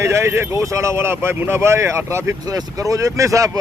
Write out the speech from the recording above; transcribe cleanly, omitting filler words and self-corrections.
જાય છે ગૌશાળા વાળા ભાઈ મુનાભાઈ, આ ટ્રાફિક કરવો જોઈએ કે નહીં સાહેબ?